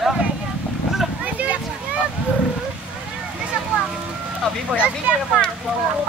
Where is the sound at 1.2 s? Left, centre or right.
Right.